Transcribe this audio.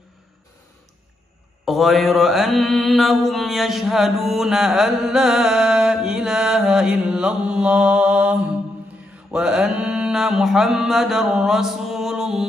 غير أنهم يشهدون أن لا إله إلا الله وأن محمدا رسول.